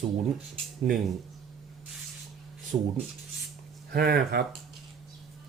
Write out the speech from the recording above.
0105 ครับ